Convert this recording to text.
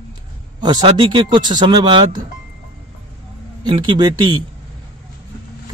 और शादी के कुछ समय बाद इनकी बेटी।